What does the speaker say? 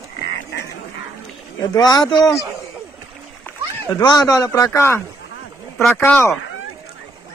Eduardo! Eduardo, olha pra cá. Pra cá, ó.